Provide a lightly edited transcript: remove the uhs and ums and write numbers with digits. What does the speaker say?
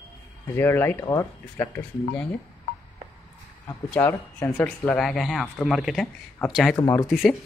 Rear light और reflectors मिल जाएंगे आपको। 4 सेंसर्स लगाए गए हैं, आफ्टर मार्केट है, आप चाहें तो मारुति से।